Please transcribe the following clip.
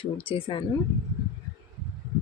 Shoot చేశాను.